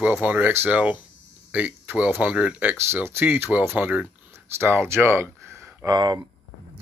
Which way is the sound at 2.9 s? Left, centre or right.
Right.